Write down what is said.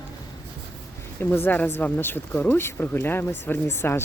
І ми зараз з вами на швидкоруч прогуляємось вернісаж.